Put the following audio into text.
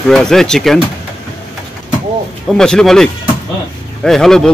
Kuri ase chicken. Oh, machli malik. Hey, hello bol.